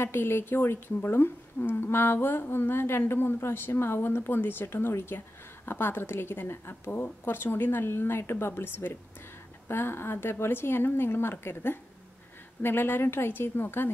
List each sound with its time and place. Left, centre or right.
0.0 s a woman's voice: left